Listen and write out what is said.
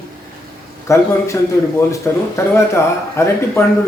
కల్పవృక్షంతో పోలుస్తారు. తర్వాత అరటి పండు.